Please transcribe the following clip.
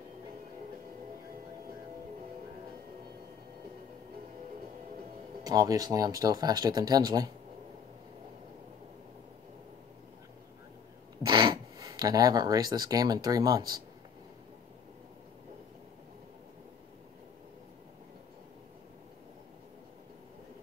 Obviously, I'm still faster than Tensley. And I haven't raced this game in 3 months.